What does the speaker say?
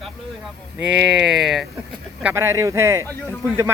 กลับเลยครับผม นี่ กลับอะไรเร็วแท้เพิ่งจะมา